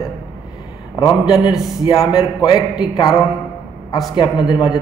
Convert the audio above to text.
রমজানের সিয়ামের কয়েকটি কারণ আজকে আপনাদের মাঝে।